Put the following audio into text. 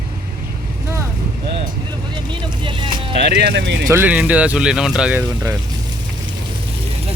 சரியான மீன். சொல்லு, நின்று ஏதாவது சொல்லு, என்ன பண்ணுறாங்க, இது பண்ணுறாங்க.